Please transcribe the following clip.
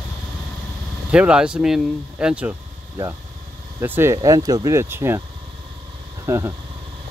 เทวดา is mean angel. Yeah. Let's say angel village here.